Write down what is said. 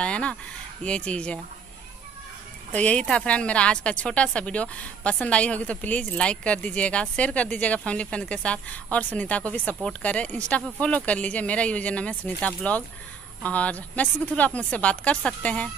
है ना, ये चीज़ है। तो यही था फ्रेंड मेरा आज का छोटा सा वीडियो। पसंद आई होगी तो प्लीज़ लाइक कर दीजिएगा, शेयर कर दीजिएगा फैमिली फ्रेंड के साथ, और सुनीता को भी सपोर्ट करें। इंस्टा पे फॉलो कर लीजिए, मेरा यूजर नाम है सुनीता ब्लॉग, और मैसेज के थ्रू आप मुझसे बात कर सकते हैं।